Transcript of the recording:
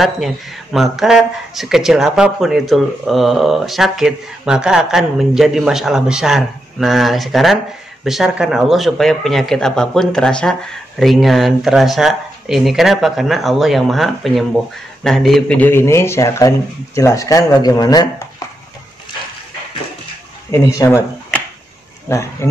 Maka sekecil apapun itu sakit, maka akan menjadi masalah besar. Nah, sekarang besarkan Allah supaya penyakit apapun terasa ringan, terasa ini. Kenapa? Karena Allah yang Maha Penyembuh. Nah, di video ini saya akan jelaskan bagaimana ini, sahabat. Nah, ini.